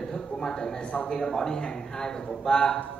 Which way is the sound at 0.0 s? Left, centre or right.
Centre.